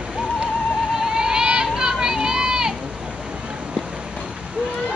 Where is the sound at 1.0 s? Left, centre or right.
Centre.